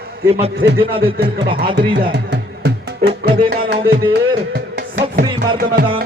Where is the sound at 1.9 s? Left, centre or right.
Right.